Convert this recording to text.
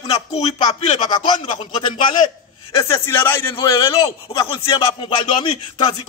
Pou n ap kouri pa pil e pa pa kòn, nou pa konn kote n prale. E se si lè Biden voye rele w, ou pa konn si anba pon w pral dòmi, tandi.